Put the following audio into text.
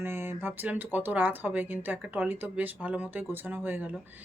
ভাবছিলাম যে কত রাত হবে, কিন্তু একটা ট্রলি তো বেশ ভালো মতোই গোছানো হয়ে গেল।